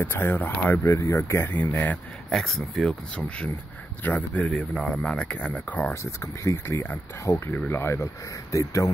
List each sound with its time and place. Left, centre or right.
0.0 s speech: left
0.8 s speech: left
1.4 s speech: left
2.2 s speech: centre
3.3 s speech: centre
4.5 s speech: centre
6.4 s speech: left